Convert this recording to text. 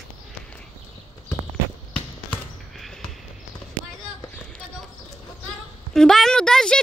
Ba nu, da.